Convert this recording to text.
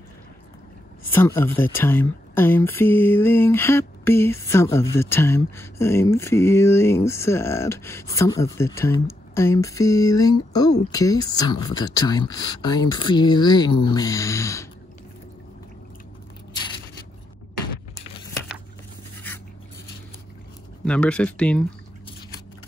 Some of the time I'm feeling happy. Some of the time I'm feeling sad. Some of the time I'm feeling okay. Some of the time I'm feeling meh. Number 15.